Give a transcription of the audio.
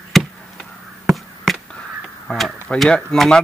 പയ്യെ നന്നായിട്ട്.